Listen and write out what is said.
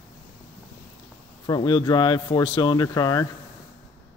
Front wheel drive, 4-cylinder car.